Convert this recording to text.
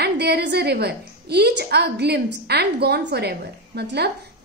And there is a river, each a glimpse and gone forever. मतलब।